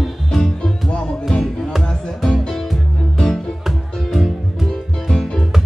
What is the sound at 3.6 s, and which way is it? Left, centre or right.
Music, centre.